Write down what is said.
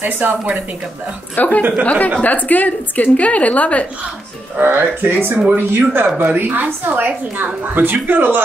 I still have more to think of though. Okay, that's good. It's getting good. I love it. All right, Kaysen, what do you have, buddy? I'm still working on mine. But you've got a lot.